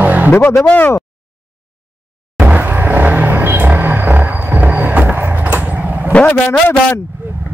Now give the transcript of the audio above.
দেবো দেবো। এই ভ্যান, এই ভ্যান।